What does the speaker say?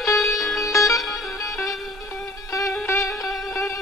(no speech)